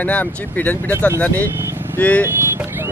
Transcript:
नाही, आमची पिढ्यानपिढ्या चालणार नाही की.